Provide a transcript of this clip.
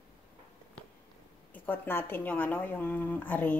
Ikot natin yung ano, yung arena.